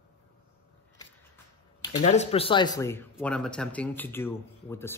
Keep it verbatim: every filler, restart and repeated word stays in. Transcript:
And that is precisely what I'm attempting to do with this.